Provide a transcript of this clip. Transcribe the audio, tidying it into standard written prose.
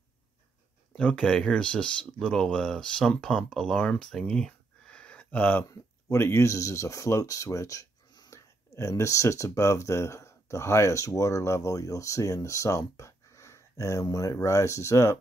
Okay, here's this little sump pump alarm thingy. What it uses is a float switch, and this sits above the highest water level you'll see in the sump. And when it rises up,